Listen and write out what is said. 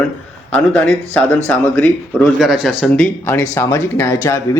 अनुदानित साधनसामग्री, रोजगाराच्या संधी आणि सामाजिक न्यायाच्या विविध.